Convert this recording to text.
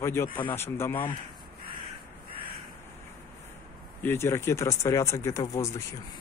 Пойдет по нашим домам. И эти ракеты растворятся где-то в воздухе.